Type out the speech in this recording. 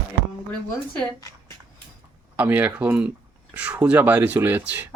এমন করে বলছে। আমি এখন সোজা বাইরে চলে যাচ্ছি।